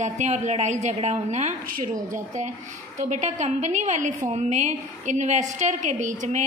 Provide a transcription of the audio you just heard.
जाते हैं और लड़ाई झगड़ा होना शुरू हो जाता है। तो बेटा, कंपनी वाली फॉर्म में इन्वेस्टर के बीच में।